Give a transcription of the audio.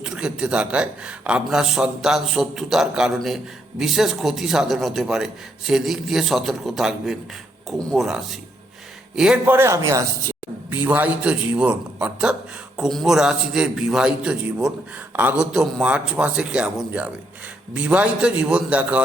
ক্ষেত্রে থাকায় আপনার সন্তান শত্রুতার কারণে বিশেষ ক্ষতি সাধন হতে পারে, সেদিক দিয়ে সতর্ক থাকবেন কুম্ভ রাশি। এরপরে আমি আসছি বিবাহিত জীবন, অর্থাৎ কুম্ভ রাশিদের বিবাহিত জীবন আগত মার্চ মাসে কেমন যাবে। বিবাহিত জীবন দেখা।